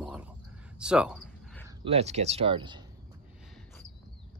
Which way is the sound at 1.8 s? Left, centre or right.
Right.